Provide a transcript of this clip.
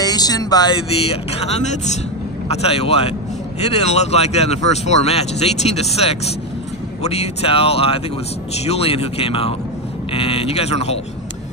By the Comets. I'll tell you what, it didn't look like that in the first four matches. 18-6. What do you tell? I think it was Julian who came out, and you guys are in a hole.